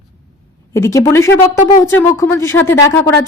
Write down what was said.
এদিকে পুলিশের বক্তব্য হচ্ছে, মুখ্যমন্ত্রীর সাথে দেখা করার